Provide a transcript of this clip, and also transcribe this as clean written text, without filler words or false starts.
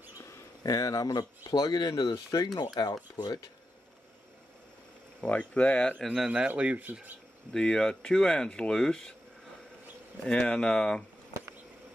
And I'm going to plug it into the signal output like that, and then that leaves the two ends loose. And